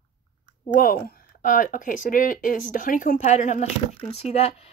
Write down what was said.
Whoa. Okay, so there is the honeycomb pattern. I'm not sure if you can see that.